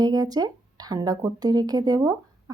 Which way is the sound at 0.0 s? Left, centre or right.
Centre.